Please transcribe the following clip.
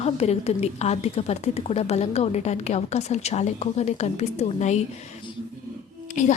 పెరుగుతుంది. ఆర్థిక పరిస్థితి కూడా బలంగా ఉండటానికి అవకాశాలు చాలా ఎక్కువగానే కనిపిస్తూ ఉన్నాయి. ఈ